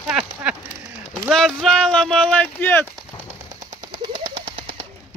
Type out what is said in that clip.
Зажала, молодец!